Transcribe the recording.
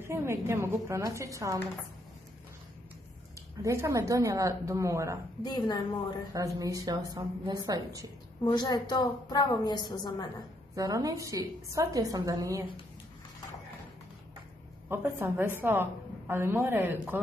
Mi gdje mogu pronaći čamac. Rijeka me donijela do mora. Divno je more, razmišljao sam, veslajući. Možda je to pravo mjesto za mene. Zaronivši, shvatio sam da nije. Opet sam veslao, ali more je.